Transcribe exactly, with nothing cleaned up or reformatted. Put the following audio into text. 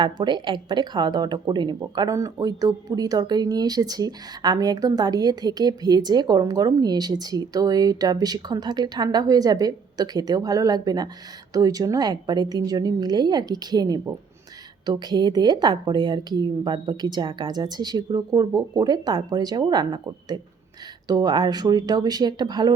তারপরে একবারে খাওয়া দাওয়াটা করে নেব, কারণ ওই তো পুরি তরকারি নিয়ে এসেছি, আমি একদম দাঁড়িয়ে থেকে ভেজে গরম গরম নিয়ে এসেছি। তো এটা বেশিক্ষণ থাকলে ঠান্ডা হয়ে যাবে, তো খেতেও ভালো লাগবে না। তো ওই জন্য একবারে তিনজনে মিলেই আর কি খেয়ে নেব। তো খেয়ে দিয়ে তারপরে আর কি বাদবাকি যা কাজ আছে সেগুলো করব, করে তারপরে যাব রান্না করতে। তো আর শরীরটাও বেশি একটা ভালো।